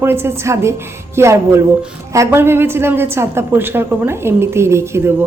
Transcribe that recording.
পড়েছে ছাদে, কি আর বলবো। একবার ভেবেছিলাম যে ছাদটা পরিষ্কার করবো না, এমনিতেই রেখে দেবো।